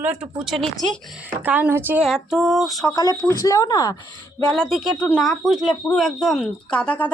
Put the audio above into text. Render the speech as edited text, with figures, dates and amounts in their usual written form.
একটু পুছে নিচ্ছি, কারণ হচ্ছে এত সকালে পুছলেও না বেলার দিকে একটু না পুছলে পুরো একদম কাদা কাদা।